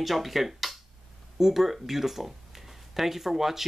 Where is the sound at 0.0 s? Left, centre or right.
Centre.